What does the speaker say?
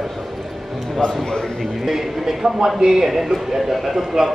Not to worry. You may come one day and then look at the Metal Club.